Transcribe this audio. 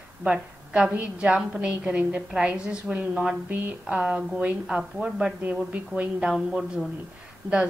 But कभी jump नहीं करेंगे. Prices will not be going upward, but they would be going downwards only. Thus